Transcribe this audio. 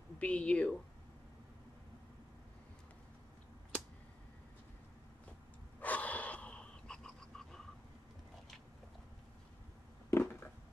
Be you.